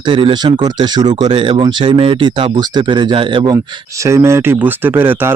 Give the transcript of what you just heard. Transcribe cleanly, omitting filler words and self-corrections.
Relation করতে শুরু করে এবং সেই মেয়েটি তা বুঝতে পেরে যায় এবং সেই মেয়েটি বুঝতে পেরে তার।